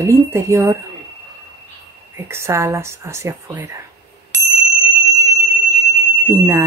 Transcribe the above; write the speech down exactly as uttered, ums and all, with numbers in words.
El interior, exhalas hacia afuera. Inhala.